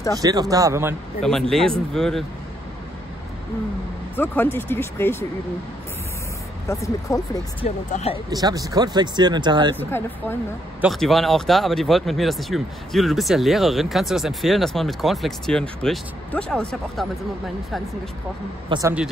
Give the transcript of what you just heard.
Steht auch da, wenn man lesen würde. So konnte ich die Gespräche üben. Du hast dich mit Cornflakes-Tieren unterhalten. Ich habe mich mit Cornflakes-Tieren unterhalten. Hast du keine Freunde? Doch, die waren auch da, aber die wollten mit mir das nicht üben. Jule, du bist ja Lehrerin. Kannst du das empfehlen, dass man mit Cornflakes-Tieren spricht? Durchaus. Ich habe auch damals immer mit meinen Pflanzen gesprochen. Was haben die